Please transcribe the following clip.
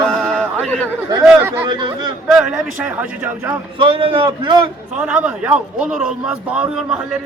Hacı. Helal Karagöz'üm. Böyle bir şey Hacı Cavcav. Sonra ne yapıyor? Sonra mı? Ya olur olmaz bağırıyor mahallenin.